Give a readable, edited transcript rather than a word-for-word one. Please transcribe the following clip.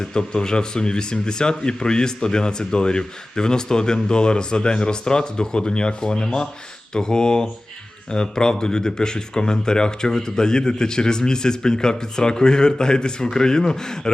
Тобто вже в сумі 80 і проїзд 11 доларів. 91 долар за день розтрат, доходу ніякого нема. Того правду люди пишуть в коментарях, що ви туди їдете через місяць пенька під сраку і вертаєтесь в Україну.